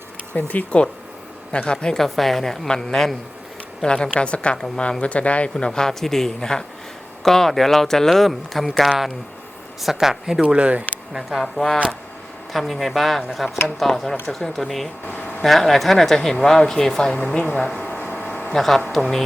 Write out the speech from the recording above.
เป็นที่กด นะครับให้กาแฟเนี่ยมันแน่น เวลาทำการสกัดออกมามันก็จะได้คุณภาพที่ดีนะฮะ ก็เดี๋ยวเราจะเริ่มทำการ สกัดให้ดูเลยนะครับว่า ทำยังไงบ้างนะครับ ขั้นตอนสำหรับเจ้าเครื่องตัวนี้ นะหลายท่านอาจจะเห็นว่าโอเคไฟมันนิ่งแล้ว นะครับ ตรงนี้